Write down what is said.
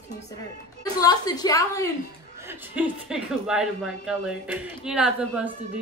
Can you sit her? Just lost the challenge. She took a bite of my color. You're not supposed to do.